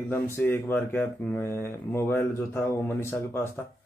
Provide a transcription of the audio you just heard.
एकदम से एक बार क्या मोबाइल जो था वो मनीषा के पास था।